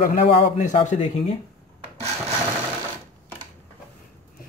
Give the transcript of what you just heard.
रखना है वो आप अपने हिसाब से देखेंगे।